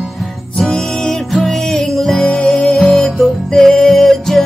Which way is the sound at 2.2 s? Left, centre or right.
Centre.